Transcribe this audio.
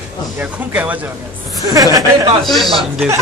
いや、今回はマジで負けます。